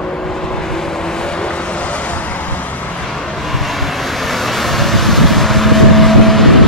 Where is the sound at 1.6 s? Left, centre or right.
Left.